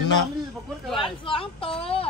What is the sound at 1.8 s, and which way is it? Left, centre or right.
Child singing, centre.